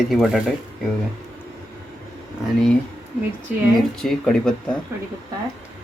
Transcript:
ही बटाटे हे बघा आणि मिरची आहे, मिरची, कढीपत्ता. कढीपत्ता आहे.